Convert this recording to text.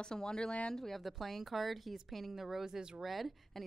Alice in Wonderland, we have the playing card. He's painting the roses red, and